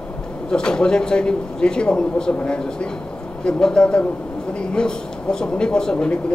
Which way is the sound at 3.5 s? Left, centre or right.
Centre.